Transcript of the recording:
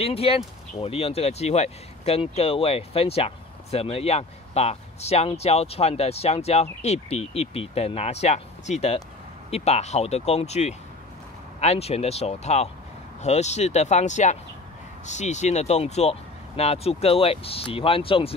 今天我利用这个机会跟各位分享，怎么样把香蕉串的香蕉一笔一笔的拿下。记得一把好的工具、安全的手套、合适的方向、细心的动作。那祝各位喜欢种植。